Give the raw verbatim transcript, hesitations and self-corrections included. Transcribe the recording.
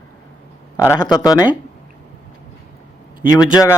అర్హతతోనే ఈ ఉద్యోగాలు.